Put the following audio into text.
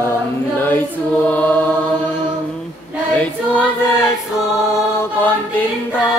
Lạy Chúa, lạy Chúa Giêsu, con tin thác.